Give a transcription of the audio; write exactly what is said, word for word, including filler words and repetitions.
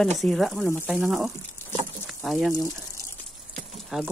Nasira oh, namatay na nga oh. Sayang yung.